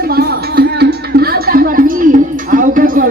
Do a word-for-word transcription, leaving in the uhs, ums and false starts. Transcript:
आओ का करती? आओ का।